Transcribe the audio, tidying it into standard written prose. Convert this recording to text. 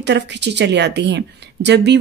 तरफ खींचे चले आते हैं। जब भी।